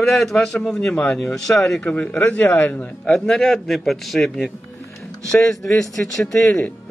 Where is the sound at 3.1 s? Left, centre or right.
Centre.